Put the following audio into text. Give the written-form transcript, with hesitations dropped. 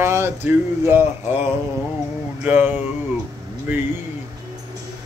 To the heart of me.